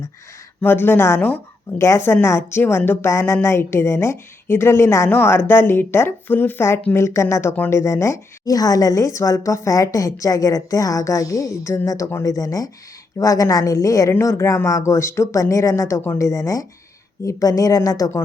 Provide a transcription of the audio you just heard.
ಮೊದಲು ನಾನು ಗ್ಯಾಸನ್ನು ಹಚ್ಚಿ ಒಂದು ಪ್ಯಾನನ್ನು ಇಟ್ಟಿದ್ದೇನೆ. ಇದರಲ್ಲಿ ನಾನು ಅರ್ಧ litre full fat ಮಿಲ್ಕನ್ನು ತೊಗೊಂಡಿದ್ದೇನೆ. ಈ ಹಾಲಲ್ಲಿ ಸ್ವಲ್ಪ ಫ್ಯಾಟ್ ಹೆಚ್ಚಾಗಿರುತ್ತೆ, ಹಾಗಾಗಿ ಇದನ್ನು ತೊಗೊಂಡಿದ್ದೇನೆ. ಇವಾಗ ನಾನಿಲ್ಲಿ 200 ಗ್ರಾಮ್ ಆಗುವಷ್ಟು ಪನ್ನೀರನ್ನು ತೊಗೊಂಡಿದ್ದೇನೆ. ಈ ಪನ್ನೀರನ್ನು ತಗೊಂಡು.